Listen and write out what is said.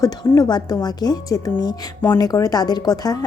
ধন্যবাদ তোমাকে যে তুমি মনে করে তাদের কথা।